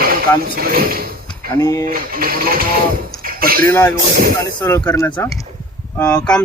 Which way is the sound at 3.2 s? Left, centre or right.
Right.